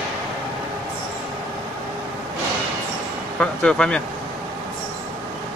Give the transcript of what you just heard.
这个翻面。